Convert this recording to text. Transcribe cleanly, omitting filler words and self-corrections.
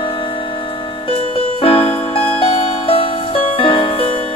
(no speech)